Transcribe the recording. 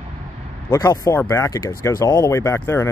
Look how far back it goes. It goes all the way back there, and